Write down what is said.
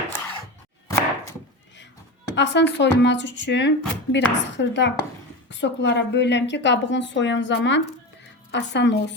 Asan soyulması üçün biraz xırda kusoklara bölürəm ki, qabığını soyan zaman asan olsun.